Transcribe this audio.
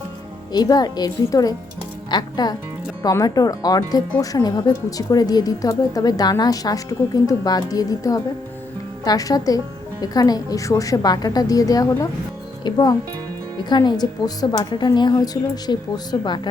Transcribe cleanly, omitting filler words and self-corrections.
এইবার এর ভিতরে একটা টমেটোর অর্ধেক পোর্শন এভাবে কুচি করে দিয়ে দিতে হবে, তবে দানা শাঁসটুকু কিন্তু বাদ দিয়ে দিতে হবে। তার সাথে এখানে এই সর্ষে বাটাটা দিয়ে দেওয়া হলো এবং এখানে যে পোস্ত বাটাটা নেওয়া হয়েছিল সেই পোস্ত বাটা।